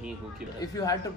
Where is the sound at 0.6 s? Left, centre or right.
Centre.